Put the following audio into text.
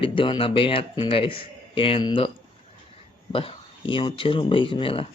పడిద్దామన్న భయం వేస్తుంది గైస్. ఏందో బా ఏం వచ్చారు బైక్ మీద.